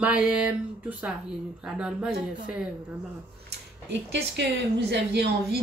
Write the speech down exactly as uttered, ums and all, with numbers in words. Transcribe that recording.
Mayem, tout ça. En Allemagne, j'ai fait vraiment. Et qu'est-ce que vous aviez envie?